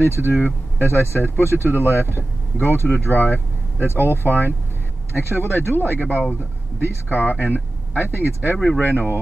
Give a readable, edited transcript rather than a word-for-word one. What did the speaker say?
Need to do, as I said, push it to the left, go to the drive, that's all fine. Actually, what I do like about this car, and I think it's every Renault.